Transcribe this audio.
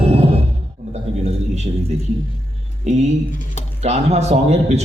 তাকে বিনোদিনী হিসেবেই দেখি। এই কানহা সং এর পেছনে।